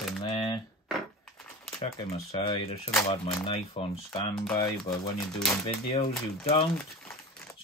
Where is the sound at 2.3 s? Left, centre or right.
Left.